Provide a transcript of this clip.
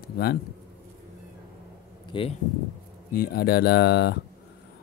Teman-teman. Oke. Ini adalah.